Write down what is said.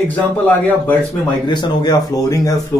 example आ गया, birds में migration हो गया, फ्लोरिंग है,